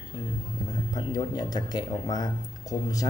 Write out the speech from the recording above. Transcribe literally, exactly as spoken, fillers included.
นี่เห็นไหมครับพัดยศเนี่ยจะแกะออกมาคมชัด